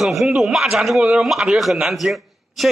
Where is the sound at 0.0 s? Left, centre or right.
Centre.